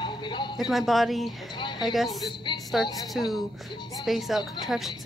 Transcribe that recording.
If my body, I guess, starts to space out contractions.